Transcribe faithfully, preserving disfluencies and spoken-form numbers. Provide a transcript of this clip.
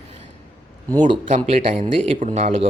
మూడు కంప్లీట్ అయింది. ఇప్పుడు నాలుగో.